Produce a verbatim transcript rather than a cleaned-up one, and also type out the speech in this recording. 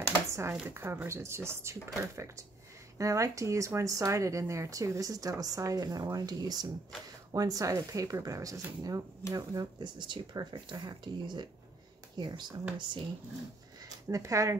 Inside the covers, it's just too perfect. And I like to use one-sided in there too. This is double-sided, and I wanted to use some one-sided paper, but I was just like, nope, nope, nope, this is too perfect. I have to use it here. So I'm gonna see. And the pattern